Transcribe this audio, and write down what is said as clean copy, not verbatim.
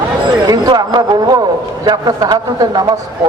কিন্তু আমরা বলবো যে আপনার তাহাজ্জুদের নামাজ।